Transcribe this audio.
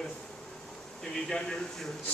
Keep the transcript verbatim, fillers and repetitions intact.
You know, you got your, your.